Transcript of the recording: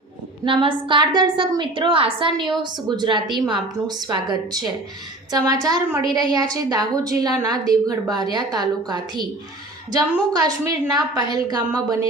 નમસ્કાર દર્શક મિત્રો, આશા ન્યૂઝ ગુજરાતીમાં આપનું સ્વાગત છે. સમાચાર મળી રહ્યા છે દાહોદ જિલ્લાના દેવગઢ બારિયા તાલુકાથી. જમ્મુ કાશ્મીરના પહેલગામમાં બનેલા.